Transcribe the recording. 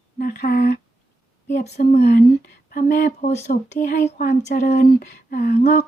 นะคะ เปรียบเสมือนพระแม่โพสพที่ให้ความเจริญ งอก